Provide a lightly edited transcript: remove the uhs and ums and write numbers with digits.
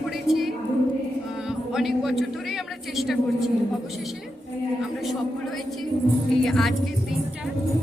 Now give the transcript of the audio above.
করেছি, অনেক বছর ধরেই আমরা চেষ্টা করছি, অবশেষে আমরা সফল হয়েছি। এই আজকের দিনটা।